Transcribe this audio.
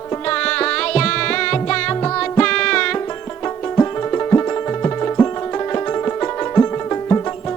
নয়া জামতা।